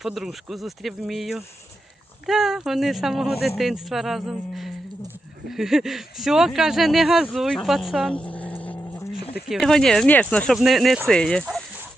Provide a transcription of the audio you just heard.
Подружку зустрів Мію. Да, вони з самого дитинства разом. Все, каже, не газуй, пацан. Щоб такі. Ні, звісно, щоб не це є.